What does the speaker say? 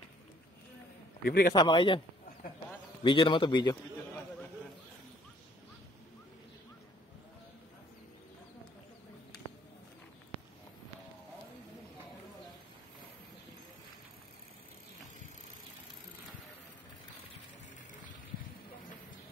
Libre, kasama kayo dyan. Video naman to, video.